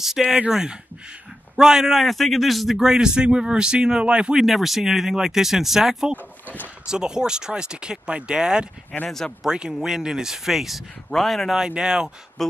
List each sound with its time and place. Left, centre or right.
0.2 s speech: centre
2.8 s speech: centre
4.4 s speech: centre
6.4 s speech: left
6.9 s speech: centre
8.9 s speech: centre
9.4 s speech: centre
11.5 s speech: centre
12.4 s speech: centre